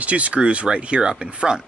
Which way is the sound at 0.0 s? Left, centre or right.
Right.